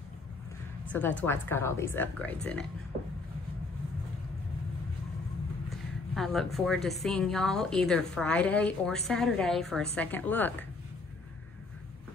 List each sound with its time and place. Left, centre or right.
0.9 s a woman's voice: centre
5.7 s a woman's voice: centre